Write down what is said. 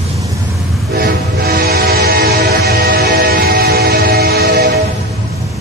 (no speech)